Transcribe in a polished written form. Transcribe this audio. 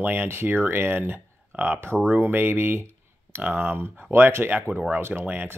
Land here in Peru, maybe. Well, actually, Ecuador I was going to land.